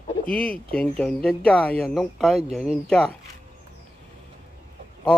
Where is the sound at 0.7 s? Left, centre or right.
Centre.